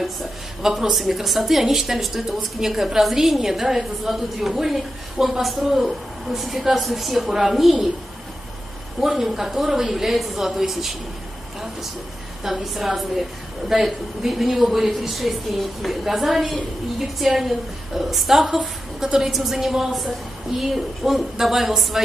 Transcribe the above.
Вопросами красоты, они считали, что это вот некое прозрение, да, это золотой треугольник. Он построил классификацию всех уравнений, корнем которого является золотое сечение. Да, то есть вот там есть разные, до него были предшественники Газали, египтянин, Стахов, который этим занимался, и он добавил свои.